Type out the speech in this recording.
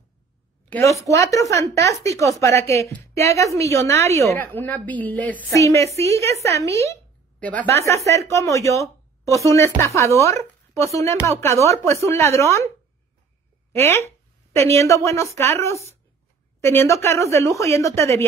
¿Qué? Los cuatro fantásticos para que te hagas millonario. Era una vileza. Si me sigues a mí, vas a ser como yo. Pues un estafador, pues un embaucador, pues un ladrón. ¿Eh? Teniendo buenos carros, teniendo carros de lujo, yéndote de viaje.